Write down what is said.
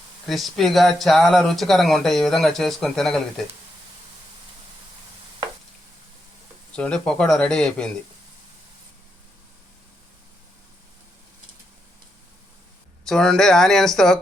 క్రిస్పీగా చాలా రుచికరంగా ఉంటాయి ఈ విధంగా చేసుకొని తినగలిగితే. చూడండి, పకోడా రెడీ అయిపోయింది. చూడండి, ఆనియన్స్తో.